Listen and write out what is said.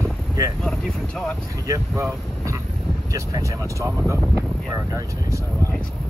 Yeah. A lot of different types. Yep, well, just depends how much time I've got, where I go to. So. Excellent.